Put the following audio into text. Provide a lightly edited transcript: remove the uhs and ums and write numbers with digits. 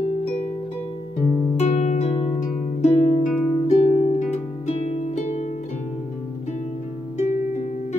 (no speech)